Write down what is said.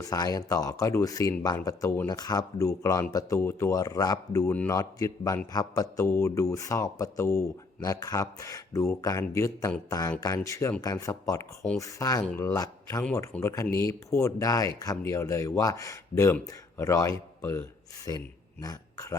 ซ้ายกันต่อก็ดูซีลบานประตูนะครับ ดูกลอนประตูตัวรับ ดูน็อตยึดบานพับประตู ดูซอกประตูนะครับ ดูการยึดต่างๆ การเชื่อมการ spot โครงสร้างหลักทั้งหมดของรถคันนี้พูดได้คำเดียวเลยว่าเดิม100%นะครั